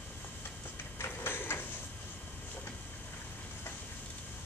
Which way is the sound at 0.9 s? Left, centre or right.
Left.